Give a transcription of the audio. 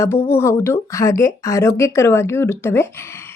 ಲಾಭವೂ ಹೌದು, ಹಾಗೆ ಆರೋಗ್ಯಕರವಾಗಿಯೂ ಇರುತ್ತವೆ.